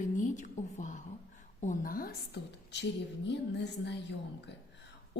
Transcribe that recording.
Зверніть увагу, у нас тут чарівні незнайомки.